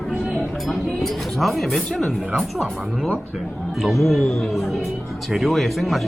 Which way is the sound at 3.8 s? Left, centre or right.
Centre.